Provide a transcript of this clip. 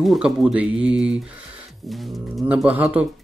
Фігурка буде і набагато.